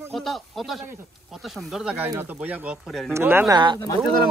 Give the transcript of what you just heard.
কত কত কত সুন্দর জায়গা, ইনো তো বইয়া গপ করে। না, না।